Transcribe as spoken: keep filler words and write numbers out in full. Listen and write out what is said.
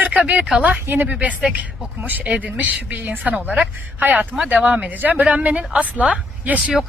kırka bir kala yeni bir meslek okumuş, edinmiş bir insan olarak hayatıma devam edeceğim. Öğrenmenin asla yaşı yok.